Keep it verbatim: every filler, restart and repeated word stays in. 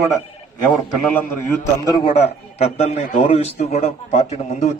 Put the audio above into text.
కూడా ఎవరు పిల్లలందరూ, యూత్ అందరూ కూడా పెద్దల్ని గౌరవిస్తూ కూడా పార్టీని ముందుకు.